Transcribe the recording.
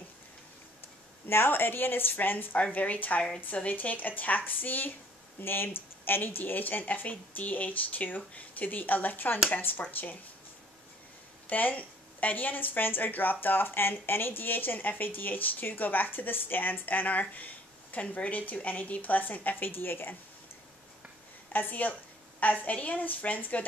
Now Eddie and his friends are very tired, so they take a taxi named NADH and FADH2 to the electron transport chain. Then Eddie and his friends are dropped off, and NADH and FADH2 go back to the stands and are converted to NAD plus and FAD again. As Eddie and his friends go